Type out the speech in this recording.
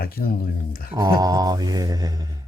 아끼는 놈입니다. 아, 예.